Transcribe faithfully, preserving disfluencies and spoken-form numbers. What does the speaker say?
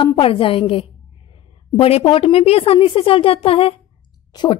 कम पड़ जाएंगे। बड़े पॉट में भी आसानी से चल जाता है, छोटे।